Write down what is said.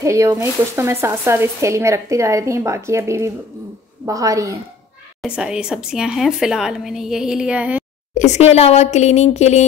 थैली हो गई, कुछ तो मैं साथ साथ इस थैली में रखती जा रही थी, बाकी अभी भी बाहर ही हैं। ये सारी सब्जियां हैं, फ़िलहाल मैंने यही लिया है। इसके अलावा क्लीनिंग के लिए।